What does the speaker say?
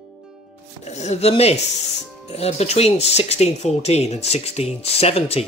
The myth. Between 1614 and 1617,